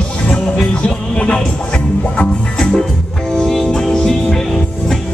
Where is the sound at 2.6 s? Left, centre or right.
Centre.